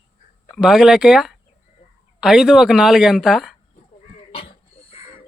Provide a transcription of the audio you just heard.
బాగా లెక్కయ్యా. 5 1 4 ఎంత?